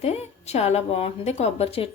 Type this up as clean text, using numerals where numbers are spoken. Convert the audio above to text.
చాలా బాగుంటుంది. కొబ్బరి చట్నీ.